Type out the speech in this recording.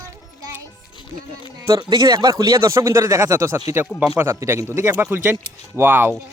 তোর দেখি একবার খুলিয়া দর্শক বিন্দুরে দেখাচ্ছে তোর ছাত্রীটা, খুব বাম্পার ছাত্রীটা কিন্তু। দেখি একবার খুলছেন। ওয়াও।